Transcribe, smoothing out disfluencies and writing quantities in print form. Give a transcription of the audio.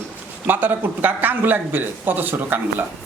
মাথাটা কুটটুক, আর কানগুলো একবারে কত ছোট কানগুলা।